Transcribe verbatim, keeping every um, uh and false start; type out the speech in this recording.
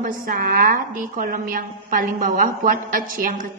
Besar di kolom yang paling bawah buat edge yang kecil.